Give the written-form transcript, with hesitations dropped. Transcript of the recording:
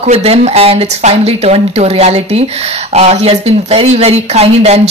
With him, and it's finally turned into a reality. He has been very, very kind and